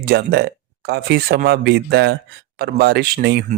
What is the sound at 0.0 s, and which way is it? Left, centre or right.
Speech, right.